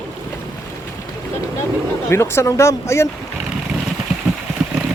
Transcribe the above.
Binuksan ang dam. Ayan.